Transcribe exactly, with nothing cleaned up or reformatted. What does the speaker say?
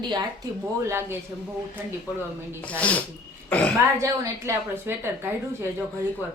ઠંડી આજથી બહુ લાગે છે, બહુ ઠંડી પડવા માંડી છે આજથી. બહાર જાવ ને એટલે આપણે સ્વેટર કાઢ્યું છે, જો ઘડીક વાર.